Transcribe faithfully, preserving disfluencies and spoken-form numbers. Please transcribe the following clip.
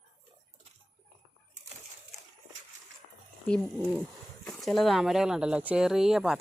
ഈ ചില താമരകളുണ്ടല്ലോ, ചെറിയ പാത്രം.